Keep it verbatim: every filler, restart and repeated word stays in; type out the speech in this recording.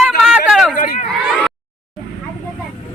মাতরম।